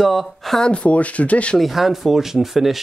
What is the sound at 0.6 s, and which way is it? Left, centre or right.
Speech, left.